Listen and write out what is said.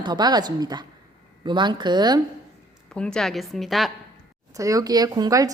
더 박아줍니다. 요만큼 봉제하겠습니다. 자, 여기에 공갈지.